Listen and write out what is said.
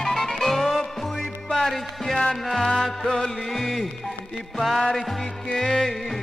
Όπου υπάρχει Ανατολή υπάρχει και